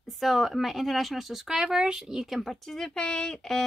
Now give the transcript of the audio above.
So my international subscribers, you can participate.